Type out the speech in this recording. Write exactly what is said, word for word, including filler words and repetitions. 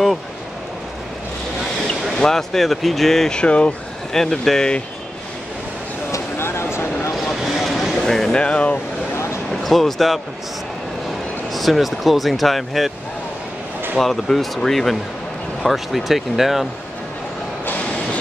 Last day of the P G A show, end of day. We are now closed up. It's, as soon as the closing time hit, a lot of the booths were even partially taken down.